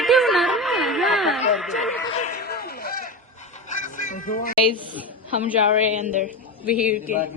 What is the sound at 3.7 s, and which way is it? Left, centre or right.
Music, left.